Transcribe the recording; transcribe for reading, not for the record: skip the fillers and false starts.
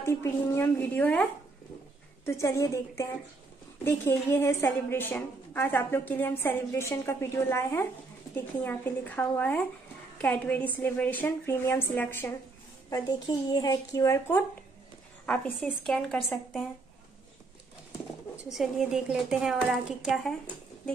ही premium video है, तो चलिए देखते हैं। देखिए ये है सेलिब्रेशन। आज आप लोग के लिए हम सेलिब्रेशन का वीडियो लाए हैं। देखिए यहाँ पे लिखा हुआ है Cadbury celebration premium selection. और देखिए ये है QR code, आप इसे स्कैन कर सकते हैं। तो चलिए देख लेते हैं और आगे क्या है।